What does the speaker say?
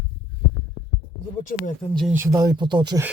Zobaczymy, jak ten dzień się dalej potoczy.